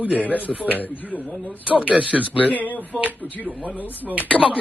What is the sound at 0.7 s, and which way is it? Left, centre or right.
Speech, left.